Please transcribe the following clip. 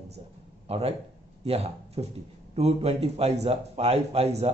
Alright, यहाँ 50, 2 25 ज़ा 5 5 ज़ा।